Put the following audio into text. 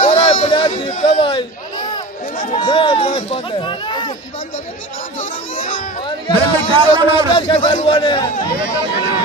Delhi.